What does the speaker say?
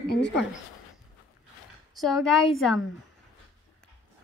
In this corner. So guys,